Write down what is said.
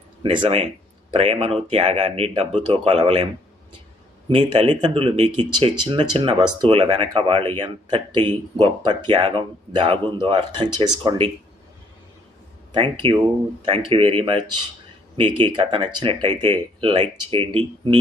నిజమే, ప్రేమను త్యాగాన్ని డబ్బుతో కొలవలేం. మీ తల్లిదండ్రులు మీకు ఇచ్చే చిన్న చిన్న వస్తువుల వెనక వాళ్ళు ఎంతటి గొప్ప త్యాగం దాగుందో అర్థం చేసుకోండి. Thank you, thank you very much. మీకు ఈ కథ నచ్చినట్టయితే లైక్ చేయండి. మీ